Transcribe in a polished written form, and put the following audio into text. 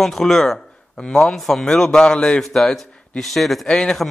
Controleur, een man van middelbare leeftijd, die sedert eenige.